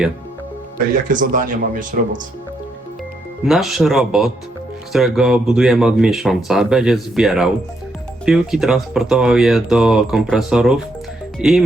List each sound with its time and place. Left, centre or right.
1.0 s speech: right
3.4 s speech: centre